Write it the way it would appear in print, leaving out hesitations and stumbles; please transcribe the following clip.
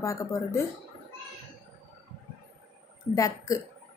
பார்க்க போகிறது டக்கு.